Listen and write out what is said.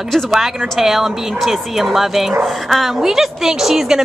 Just wagging her tail and being kissy and loving. We just think she's gonna